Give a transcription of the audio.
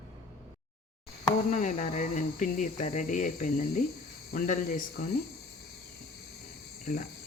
పూర్ణం ఇలా రెడీ, పిండి రెడీ అయిపోయిందండి. ఉండలు చేసుకొని ఇలా.